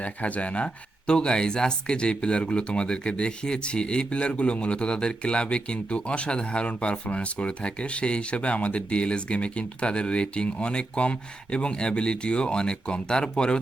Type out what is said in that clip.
দেখা যায় না। তো গাইজ, আজকে যেই প্লেয়ারগুলো তোমাদেরকে দেখিয়েছি, এই প্লেয়ারগুলো মূলত তাদের ক্লাবে কিন্তু অসাধারণ পারফরমেন্স করে থাকে। সেই হিসাবে আমাদের ডিএলএস গেমে কিন্তু তাদের রেটিং অনেক কম এবং অ্যাবিলিটিও অনেক কম। তারপরেও।